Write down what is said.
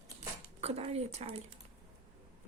Bu kadar yeterli.